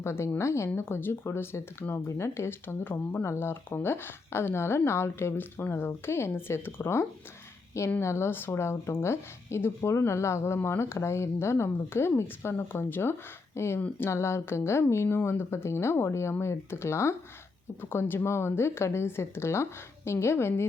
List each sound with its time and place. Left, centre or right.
0.0 s speech: left